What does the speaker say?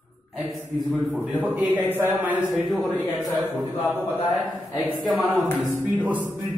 X is equal 40। देखो एक x आया -32 और एक x आया 40, तो आपको पता है x क्या माना होती है स्पीड, और स्पीड।